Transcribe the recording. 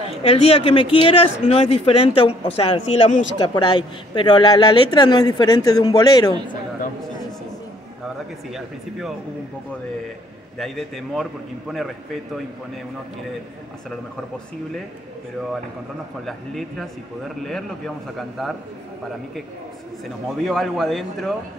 El día que me quieras no es diferente, o sea, sí la música por ahí, pero la letra no es diferente de un bolero. Exacto, sí. La verdad que sí, al principio hubo un poco de ahí de temor, porque impone respeto, impone, uno quiere hacerlo lo mejor posible, pero al encontrarnos con las letras y poder leer lo que íbamos a cantar, para mí que se nos movió algo adentro.